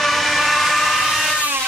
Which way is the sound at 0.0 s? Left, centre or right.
Centre.